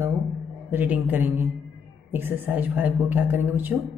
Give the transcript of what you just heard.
वो रीडिंग करेंगे। एक्सरसाइज 5 को क्या करेंगे बच्चों?